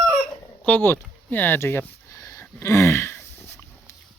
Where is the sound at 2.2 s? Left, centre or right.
Left.